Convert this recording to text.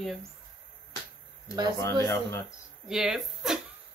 Babes. The have and the have not. Yes.